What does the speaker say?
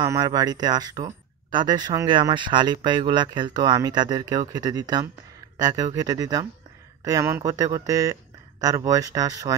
আমার বাড়িতে আসতো, তাদের সঙ্গে আমার শালিক পাখিগুলা খেলতো, আমি তাদেরকেও খেতে দিতাম, তাকেও খেতে দিতাম। তো এমন করতে করতে তার বয়সটা 6।